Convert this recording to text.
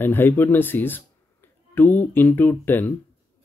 And hypotenuse is 2 into 10.